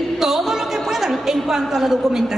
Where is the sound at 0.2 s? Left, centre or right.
Centre.